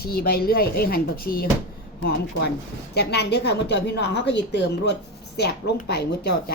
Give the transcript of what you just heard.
ชีใบเลื่อย เอ้ย หั่นผักชีหอมก่อน จากนั้นเด้อค่ะหมู่เจ้าพี่น้อง เฮาก็สิเติมรสแซ่บลงไปหมู่เจ้าจ๋